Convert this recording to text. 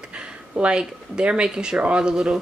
Like, they're making sure all the little